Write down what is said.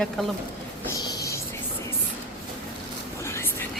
Yakalım. Şşş, sessiz. Bunun üstünde.